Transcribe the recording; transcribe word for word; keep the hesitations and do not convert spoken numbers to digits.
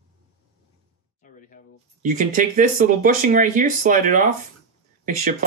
You can take this little bushing right here, slide it off. Make sure you